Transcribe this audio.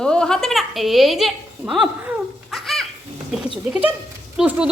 ও হাত দেবে না, এই যে মা, দেখেছো দেখেছো, দুষ্টু।